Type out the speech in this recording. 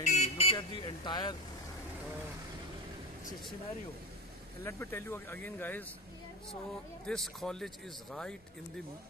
Look at the entire scenario. And let me tell you again, guys, so this college is right in the